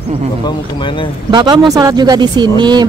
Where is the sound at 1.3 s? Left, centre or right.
Centre.